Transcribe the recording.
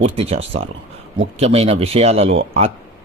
పూర్తి చేస్తారు. ముఖ్యమైన విషయాలలో.